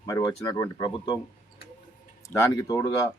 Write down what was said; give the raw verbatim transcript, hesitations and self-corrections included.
మరి వచ్చినటువంటి ప్రభుత్వం, దానికి తోడుగా.